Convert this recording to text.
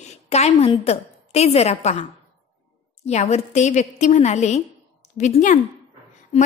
काय म्हणतं ते जरा पहा. यावर ते व्यक्ती म्हणाले, विज्ञान?